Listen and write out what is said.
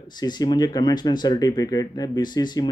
CC म्हणजे commencement certificate, BCC.